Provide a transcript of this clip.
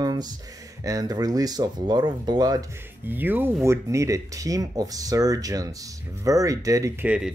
And release of a lot of blood. You would need a team of surgeons, very dedicated.